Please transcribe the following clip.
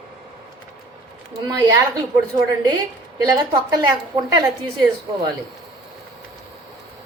మా యాలకుల పొడి చూడండి, ఇలాగ తొక్క లేకుండా ఇలా తీసేసుకోవాలి.